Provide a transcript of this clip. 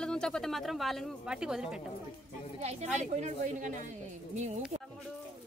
ఉంచకపోతే మాత్రం వాళ్ళని వాటికి వదిలిపెట్టాము. తమ్ముడు.